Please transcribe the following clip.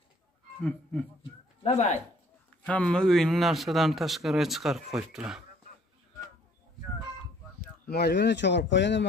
Labay. Hamma uyning narsalarini tashqariga chiqarib qo'yibdilar. Majbur chiqarib qo'ygan.